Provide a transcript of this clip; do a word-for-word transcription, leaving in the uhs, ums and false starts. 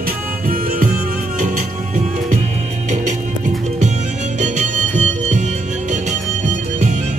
(no speech)